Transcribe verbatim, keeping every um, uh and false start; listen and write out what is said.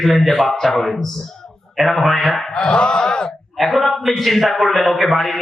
দেখলেন যে বাচ্চা হয়ে গেছে। এরকম হয় না? এখন আপনি চিন্তা করলেন ওকে বাড়ি।